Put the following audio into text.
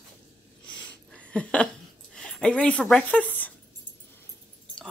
Are you ready for breakfast?